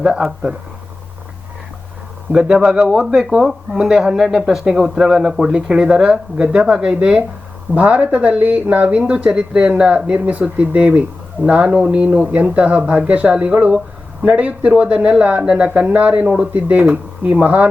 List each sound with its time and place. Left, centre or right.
2.3 s speech: centre